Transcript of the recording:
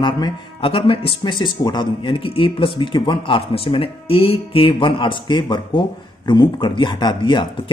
Our में। अगर मैं इसमें से इसको हटा दूं, यानी कि ए प्लस बी के 1 आवर्स में से मैंने ए के 1 आवर्स के वर्क को रिमूव कर दिया, हटा दिया, तो क्या